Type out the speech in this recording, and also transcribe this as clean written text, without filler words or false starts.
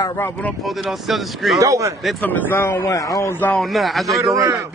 Rob, when I'm posted on Silver Street. They told me zone 1, I don't zone 9. I just go in like.